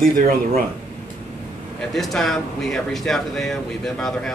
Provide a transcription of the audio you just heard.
Believe they're on the run. At this time, we have reached out to them. We've been by their house.